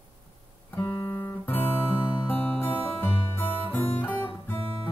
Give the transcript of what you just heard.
(no speech)